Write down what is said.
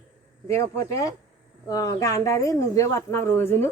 దిగకపోతే గాంధారి నువ్వే వస్తున్నావు రోజును.